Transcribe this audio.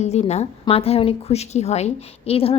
না, মাথায় অনেক খুশকি হয়, এই ধরনের।